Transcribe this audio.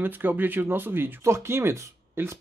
Que é o objetivo do nosso vídeo. Os torquímetros, eles